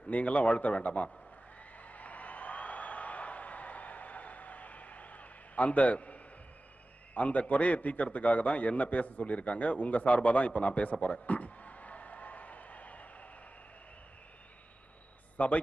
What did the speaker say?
நீங்கெல்லாம் வாழ்த்த வேண்டாமா? அந்த அந்த குறையை தீர்க்கறதுக்காக தான் என்ன பேச சொல்லியிருக்காங்க. உங்க சார்பாக தான் இப்ப நான் பேச போறேன். சபை.